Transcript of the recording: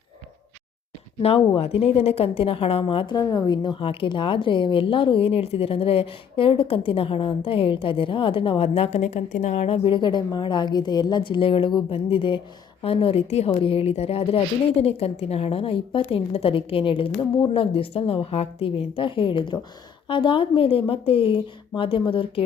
ನಾವು 15ನೇ ಕಂತಿನ ಹಣ ಮಾತ್ರ ನಾವು ಇನ್ನೂ ಹಾಕಿಲ್ಲ. ಆದರೆ ಎಲ್ಲರೂ ಏನು ಹೇಳ್ತಿದ್ದೀರ ಅಂದರೆ 2 ಕಂತಿನ ಹಣ ಅಂತ ಹೇಳ್ತಾ ಇದ್ದೀರಾ. ಆದರೆ ನಾವು 14ನೇ ಕಂತಿನ ಹಣ ಬಿಡುಗಡೆ ಮಾಡಾಗಿದೆ, ಎಲ್ಲ ಜಿಲ್ಲೆಗಳಿಗೂ ಬಂದಿದೆ ಅನ್ನೋ ರೀತಿ ಅವರು ಹೇಳಿದ್ದಾರೆ. ಆದರೆ 15ನೇ ಕಂತಿನ ಹಣನ 28ನೇ ತಾರೀಕು ಏನು ಹೇಳಿದ್ರು, 3-4 ದಿವಸದಲ್ಲಿ ನಾವು ಹಾಕ್ತೀವಿ ಅಂತ ಹೇಳಿದರು. ಅದಾದಮೇಲೆ ಮತ್ತೆ ಮಾಧ್ಯಮದವ್ರು.